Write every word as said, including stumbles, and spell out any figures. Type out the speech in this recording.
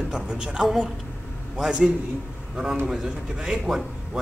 Intervention أو not، وهذه الايه؟ ال randomization تبقى equal.